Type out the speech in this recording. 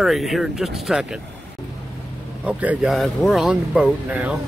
Here in just a second. Okay, guys, we're on the boat now.